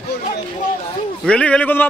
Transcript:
ဂ့ၤလံ ဂ့ၤလံ ကိးသမါ.